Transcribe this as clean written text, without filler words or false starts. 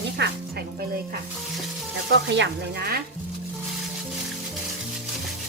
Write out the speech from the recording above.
นี่ค่ะ ใส่ลงไปเลยค่ะ แล้วก็ขยำเลยนะ